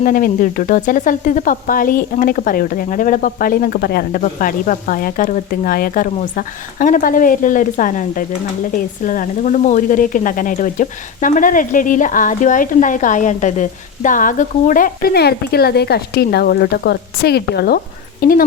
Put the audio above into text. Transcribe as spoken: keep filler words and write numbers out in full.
തന്നെ വെന്ത് കിട്ടും കേട്ടോ. ചില സ്ഥലത്ത് ഇത് പപ്പാളി അങ്ങനെയൊക്കെ പറയും കേട്ടോ. ഞങ്ങളുടെ ഇവിടെ പപ്പാളി എന്നൊക്കെ പറയാറുണ്ട്. പപ്പാളി, പപ്പായ, കറുവത്തുങ്ങായ, കറുമൂസ, അങ്ങനെ പല പേരിലുള്ള ഒരു സാധനമാണ് കേട്ടോ ഇത്. നല്ല ടേസ്റ്റുള്ളതാണ്. ഇതുകൊണ്ട് മോര് കറിയൊക്കെ ഉണ്ടാക്കാനായിട്ട് പറ്റും. നമ്മുടെ റെഡ് ലേഡിയിൽ ആദ്യമായിട്ടുണ്ടായ കായാണ് കേട്ടോ ഇത്. ഇതാകെ കൂടെ ഒരു നേരത്തേക്കുള്ളതേ കഷ്ടി ഉണ്ടാവുള്ളൂ കേട്ടോ, കുറച്ചേ കിട്ടിയുള്ളൂ. ഇനി.